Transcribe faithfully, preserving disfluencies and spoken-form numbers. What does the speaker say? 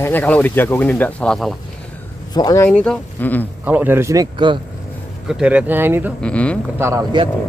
Kayaknya kalau di jagung ini tidak salah-salah. Soalnya ini tuh Mm-mm. kalau dari sini ke ke deretnya ini tuh Mm-mm. ketara, lihat tuh.